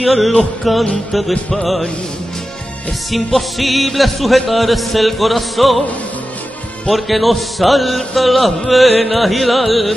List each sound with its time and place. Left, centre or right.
0.0 s music: centre
3.1 s music: centre
6.9 s music: centre